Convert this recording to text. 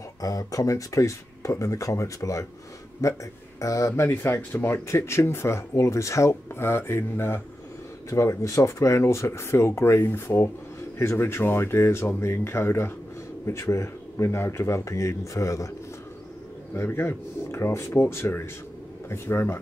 Comments, please put them in the comments below. Many thanks to Mike Kitchen for all of his help in developing the software, and also to Phil Green for his original ideas on the encoder, which we're now developing even further. There we go, Craft Sports Series. Thank you very much.